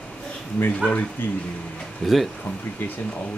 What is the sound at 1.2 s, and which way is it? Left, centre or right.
Speech, left.